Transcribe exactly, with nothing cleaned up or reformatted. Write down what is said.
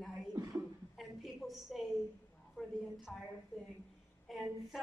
Night, and people stayed for the entire thing. And